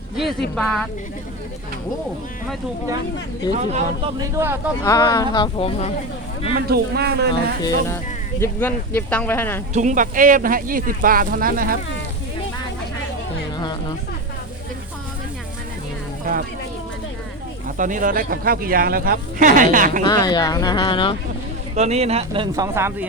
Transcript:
20 บาท โอ้ทำไมถูกจัง 20 เอาต้มนี้ด้วยเอาต้มนี้ด้วย ครับผมนะ นี่มันถูกมากเลยนะ โอเคนะหยิบเงินหยิบตังค์ไปให้หน่อย ถุงบักเอฟนะฮะ20 บาทเท่านั้นนะครับ นี่นะฮะเนาะ เป็นคอเป็นอย่างมันนะ ครับตอนนี้เราได้กับข้าวกี่อย่างแล้วครับ ห้าอย่างนะฮะเนาะ ตอนนี้นะฮะหนึ่งสองสามสี่